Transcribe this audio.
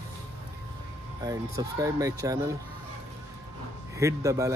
And subscribe my channel, hit the bell.